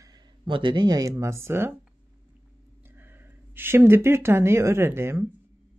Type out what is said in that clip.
Modelin yayılması. Şimdi bir taneyi örelim.